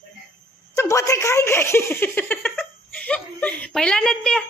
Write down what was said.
તો પોતે ખાઈ ગઈ. પહેલા જ દે.